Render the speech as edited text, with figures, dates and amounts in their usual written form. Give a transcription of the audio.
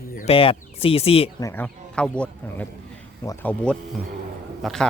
844 นั่นเอาเท่าโบดนะครับ หัวเท่าโบด ราคา